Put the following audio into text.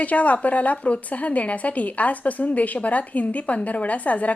च्या वापराला प्रोत्साहन देण्यासाठी आजपासून देशभरात हिंदी पंधरवडा साजरा.